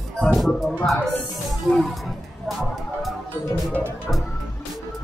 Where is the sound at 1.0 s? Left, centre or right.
Left.